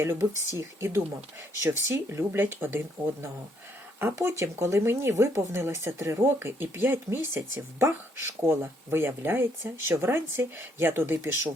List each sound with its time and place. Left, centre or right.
0.0 s speech: right
4.1 s speech: right